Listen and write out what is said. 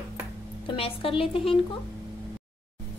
तो मैश कर लेते हैं इनको।